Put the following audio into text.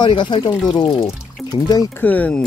마리가 살 정도로 굉장히 큰.